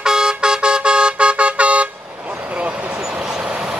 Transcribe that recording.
Monstruo.